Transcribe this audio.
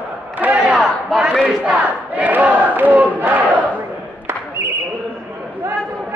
¡Fuera machistas de los juzgados!